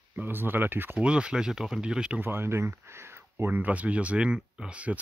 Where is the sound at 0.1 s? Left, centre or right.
Right.